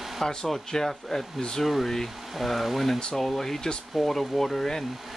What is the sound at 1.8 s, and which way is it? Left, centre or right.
Speech, centre.